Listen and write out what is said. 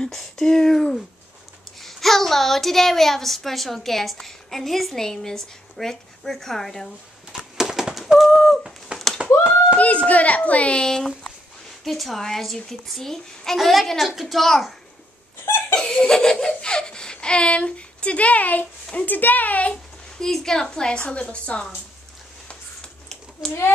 Two. Hello, today we have a special guest, and his name is Rick Ricardo. He's good at playing guitar, as you can see, and he's electric guitar. And today, he's gonna play us a little song. Yeah.